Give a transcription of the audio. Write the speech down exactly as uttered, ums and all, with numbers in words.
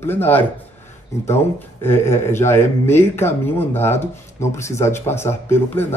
Plenário. Então, é, é, já é meio caminho andado, não precisar de passar pelo plenário.